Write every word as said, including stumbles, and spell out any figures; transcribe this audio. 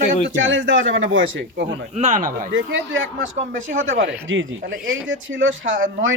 Challenge দেওয়া যাবে না বয়সে কখনোই। না না ভাই, দেখে দুই এক মাস কম বেশি হতে পারে। জি জি। তাহলে এই যে ছিল নয়।